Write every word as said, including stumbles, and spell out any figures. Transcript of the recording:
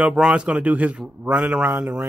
Know, Braun's gonna do his running around the ring.